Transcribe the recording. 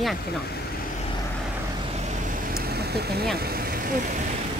ยงพี่น้อง มาตึกกะเยียง อุ้ย